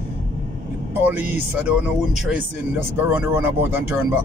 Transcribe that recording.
The police, I don't know who I'm tracing. Just go round the roundabout and turn back.